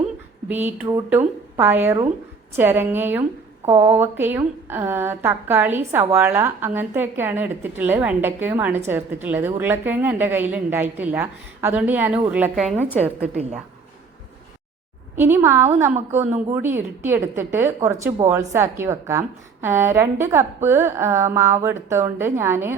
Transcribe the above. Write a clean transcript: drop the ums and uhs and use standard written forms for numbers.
ബീട്രൂട്ടും പയറും ചിരങ്ങയും കോവക്കയും തക്കാളി, സവാള അങ്ങനത്തെയൊക്കെയാണ് എടുത്തിട്ടുള്ളത്. വെണ്ടയ്ക്കയുമാണ് ചേർത്തിട്ടുള്ളത്. ഉരുളക്കിഴങ്ങ് എന്റെ കയ്യിൽ ഉണ്ടായിട്ടില്ല, അതുകൊണ്ട് ഞാൻ ഉരുളക്കിഴങ്ങ് ചേർത്തിട്ടില്ല. ഇനി മാവ് നമുക്ക് ഒന്നും കൂടി ഉരുട്ടിയെടുത്തിട്ട് കുറച്ച് ബോൾസാക്കി വെക്കാം. 2 കപ്പ് മാവ് എടുത്തുകൊണ്ട് ഞാൻ